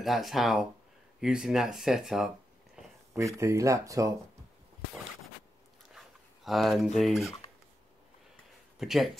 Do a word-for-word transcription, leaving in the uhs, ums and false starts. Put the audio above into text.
That's how, using that setup with the laptop and the projector.